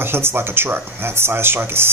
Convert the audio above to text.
Hits like a truck. That Psystrike is